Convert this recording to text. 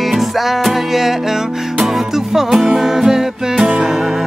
I am, o tu forma de pensar.